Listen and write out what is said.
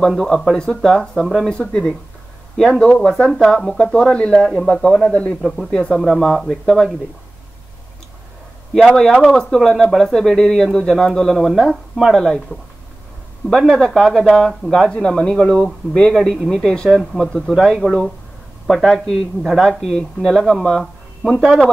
ಬಂದು ಅಪ್ಪಳಿಸುತ್ತಾ ಸಂಭ್ರಮಿಸುತ್ತಿದೆ ಎಂದು ವಸಂತ ಮುಖ ತೋರಲಿಲ್ಲ ಎಂಬ ಕವನದಲ್ಲಿ ಪ್ರಕೃತಿಯ ಸಂಭ್ರಮ ವ್ಯಕ್ತವಾಗಿದೆ. ಯಾವ ಯಾವ ವಸ್ತುಗಳನ್ನು ಬಳಸಬೇಡಿರಿ ಎಂದು ಜನಾಂದೋಲನವನ್ನು ಮಾಡಲಾಯಿತು. ಬಣ್ಣದ ಕಾಗದ, ಗಾಜಿನ ಮಣಿಗಳು, ಬೇಗಡಿ ಇಮಿಟೇಷನ್ ಮತ್ತು ತುರಾಯಿಗಳು, ಪಟಾಕಿ, ಧಡಾಕಿ, ನೆಲಗಮ್ಮ ಮುಂತಾದ.